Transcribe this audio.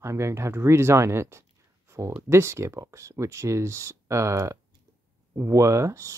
I'm going to have to redesign it for this gearbox, which is worse.